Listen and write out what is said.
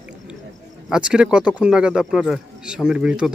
আজকের কতক্ষণ নাগাদ আপনার স্বামীর মৃত?